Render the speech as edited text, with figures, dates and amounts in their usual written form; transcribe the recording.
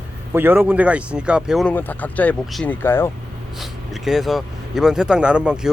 뭐 여러 군데가 있으니까 배우는 건 다 각자의 몫이니까요. 이렇게 해서 이번 새땅 나눔방.